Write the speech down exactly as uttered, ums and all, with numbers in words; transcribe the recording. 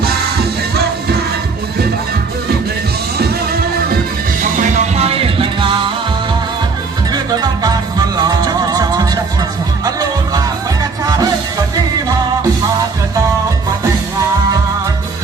ทำไมน้องไม่แต่งงานหรือเธอต้องการคนหล่อ อารมณ์ล่างเหมือนกันชัดก็ดีพอมาเถอะน้องมาแต่งงาน